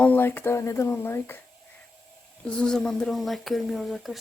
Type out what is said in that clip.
10 like da neden 10 like? Uzun zamandır 10 like görmüyoruz arkadaşlar.